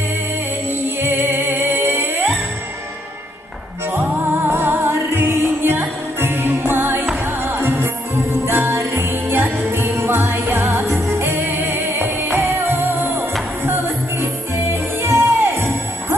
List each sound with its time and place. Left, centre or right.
0.7 s music: right
3.9 s music: right
8.5 s jingle bell: right
13.7 s music: right